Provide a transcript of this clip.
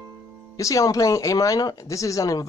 You see how I'm playing A minor? This is an